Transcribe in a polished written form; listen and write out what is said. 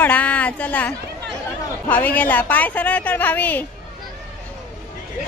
हा चला, भावी गेला. पाय सरळ कर भावी.